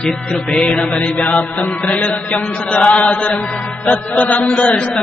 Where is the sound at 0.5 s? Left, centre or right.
Centre.